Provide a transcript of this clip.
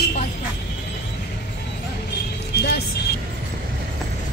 5 5 10।